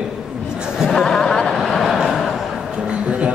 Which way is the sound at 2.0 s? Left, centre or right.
Centre.